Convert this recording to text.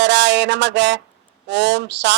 நமக. ஓம்.